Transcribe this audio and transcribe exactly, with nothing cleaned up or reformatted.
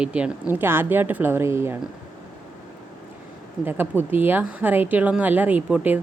വെറൈറ്റിയാണ്. എനിക്ക് ആദ്യമായിട്ട് ഫ്ലവർ ചെയ്യുകയാണ്. ഇതൊക്കെ പുതിയ വെറൈറ്റികളൊന്നും അല്ല, റീപ്പോർട്ട് ചെയ്ത്.